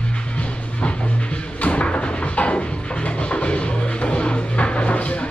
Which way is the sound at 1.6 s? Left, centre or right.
Left.